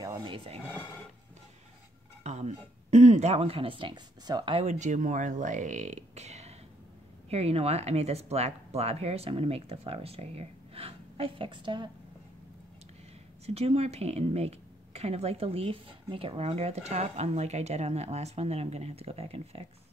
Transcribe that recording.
Amazing. That one kind of stinks. So I would do more like, here, you know what? I made this black blob here, so I'm going to make the flower start here. I fixed it. So do more paint and make kind of like the leaf, make it rounder at the top, unlike I did on that last one that I'm going to have to go back and fix.